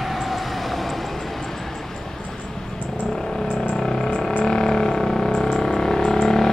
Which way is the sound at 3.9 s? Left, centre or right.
Centre.